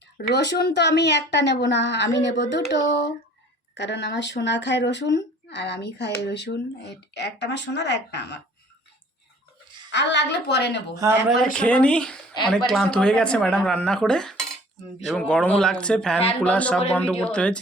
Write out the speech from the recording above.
রসুন তো আমি একটা নেব না, আমি নেব দুটো, কারণ আমার সোনা খায় রসুন আর আমি খাই রসুন। একটা আমার সোনার, একটা আমার। আর লাগলে পরে নেবো। হ্যাঁ, আমরা এবার খেয়ে নিই, অনেক ক্লান্ত হয়ে গেছে ম্যাডাম রান্না করে, এবং গরমও লাগছে, ফ্যান কুলার সব বন্ধ করতে হয়েছে।